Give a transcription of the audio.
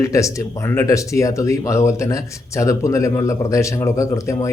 Test, മണ്ണ് test ചെയ്യാത്തതും അതുപോലെ തന്നെ ചതുപ്പ് നിലമുള്ള പ്രദേശങ്ങളൊക്കെ കൃത്യമായി.